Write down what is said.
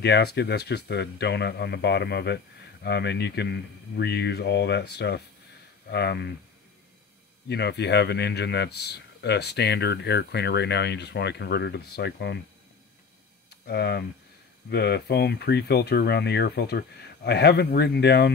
Gasket, that's just the donut on the bottom of it, and you can reuse all that stuff. You know, if you have an engine that's a standard air cleaner right now and you just want to convert it to the Syclone. The foam pre-filter around the air filter. I haven't written down